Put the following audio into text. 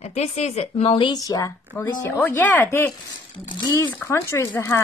This is Malaysia. Malaysia. Oh yeah, these countries.